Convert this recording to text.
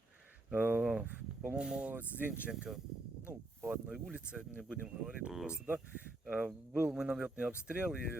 По-моему, Зинченко, ну, по одной улице, не будем говорить, просто, да, был минометный обстрел, и